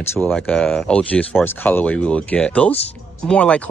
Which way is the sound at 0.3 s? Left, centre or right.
Centre.